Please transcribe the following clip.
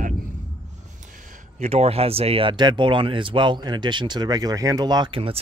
Your door has a deadbolt on it as well, in addition to the regular handle lock. And let's